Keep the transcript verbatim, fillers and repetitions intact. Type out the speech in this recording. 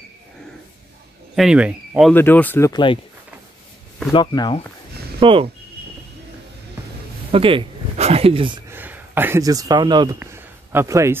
Anyway, all the doors look like locked now. Oh, okay. I just I just found out a place.